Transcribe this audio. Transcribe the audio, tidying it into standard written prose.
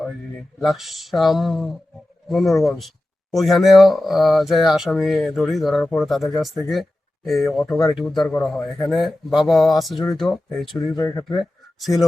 ওই লাকসাম মনোহরগঞ্জ, ওইখানেও যে আসামি ধরার পরে তাদের কাছ থেকে এই অটো গাড়িটি উদ্ধার করা হয়। এখানে বাবা আছে জড়িত এই চুরির ক্ষেত্রে, ছেলে।